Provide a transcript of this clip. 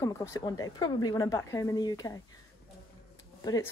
Come across it one day, probably when I'm back home in the UK. But it's